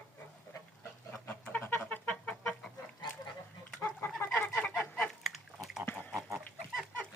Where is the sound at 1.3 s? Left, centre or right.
Left.